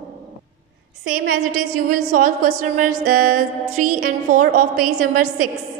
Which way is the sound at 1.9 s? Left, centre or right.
Right.